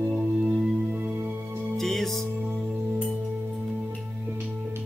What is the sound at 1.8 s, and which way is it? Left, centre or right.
Music, centre.